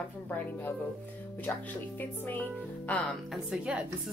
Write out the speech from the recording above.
From Brandy Melville, which actually fits me. And so yeah, this is